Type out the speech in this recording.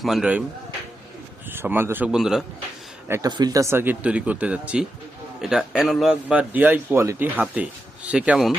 রহিম। সম্মানিত দর্শক বন্ধুরা, একটা ফিল্টার সার্কিট তৈরি করতে যাচ্ছি। এটা অ্যানালগ বা ডিআই কোয়ালিটি হাতে সে কেমন।